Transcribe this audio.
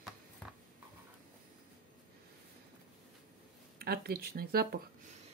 Отличный запах.